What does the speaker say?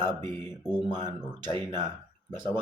Dhabi, Oman, or China. Basta wag.